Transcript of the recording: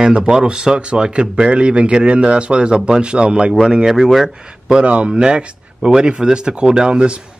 And the bottle sucks, so I could barely even get it in there. That's why there's a bunch like running everywhere. But next, we're waiting for this to cool down. This